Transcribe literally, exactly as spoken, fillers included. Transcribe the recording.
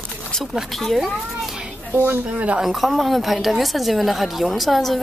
Zug nach Kiel. Und wenn wir da ankommen, machen wir ein paar Interviews, dann sehen wir nachher die Jungs und dann sind wir